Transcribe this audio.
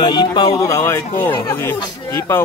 이빠오도 나와 있고, 여기 이빠오.